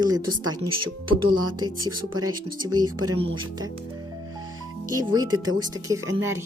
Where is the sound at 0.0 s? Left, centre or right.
Centre.